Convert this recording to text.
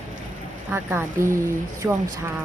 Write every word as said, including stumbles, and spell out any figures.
อากาศดีช่วงเช้า